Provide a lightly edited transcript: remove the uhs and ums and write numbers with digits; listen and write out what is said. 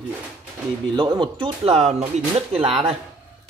Bị lỗi một chút là nó bị nứt cái lá đây.